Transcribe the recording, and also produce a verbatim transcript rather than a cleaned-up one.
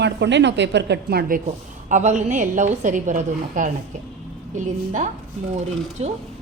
ಮಾಡಿಕೊಂಡೇ ನಾವು paper cut ಮಾಡಬೇಕು. ಆವಾಗಲೇ ಎಲ್ಲವೂ ಸರಿ ಬರೋದು ಅನ್ನೋ ಕಾರಣಕ್ಕೆ ಇಲ್ಲಿಂದ ಮೂರು ಇಂಚು.